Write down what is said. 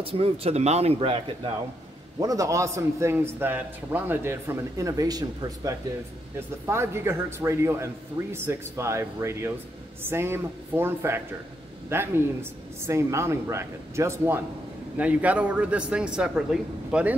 Let's move to the mounting bracket now. One of the awesome things that Tarana did from an innovation perspective is the 5 gigahertz radio and 365 radios, same form factor. That means same mounting bracket, just one. Now you've got to order this thing separately, but in